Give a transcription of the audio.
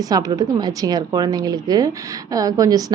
சாப்பிட்றதுக்கு மேட்சிங்காக இருக்கும் குழந்தைங்களுக்கு. கொஞ்சம்.